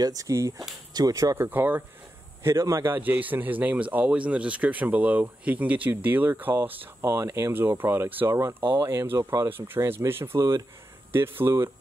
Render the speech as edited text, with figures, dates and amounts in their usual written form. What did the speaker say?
Jet ski to a truck or car, hit up my guy Jason. His name is always in the description below. He can get you dealer cost on Amsoil products. So I run all Amsoil products from transmission fluid, diff fluid,